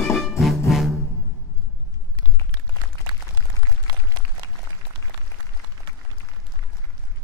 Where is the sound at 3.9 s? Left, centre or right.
Right.